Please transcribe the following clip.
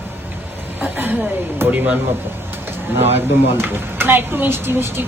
পরিমাণ মতো। না, একদম অল্প। না, একটু মিষ্টি মিষ্টি।